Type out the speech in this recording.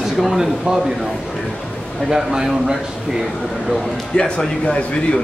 It's going in the pub, you know. I got my own Rex cave that I'm building. Yeah, I saw you guys video.